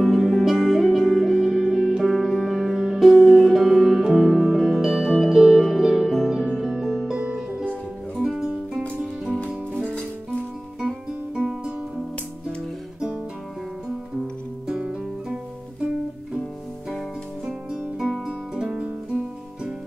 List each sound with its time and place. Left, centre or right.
0.0 s music: centre
6.4 s music: centre
7.2 s music: centre
10.8 s music: centre
14.7 s music: centre
17.5 s music: centre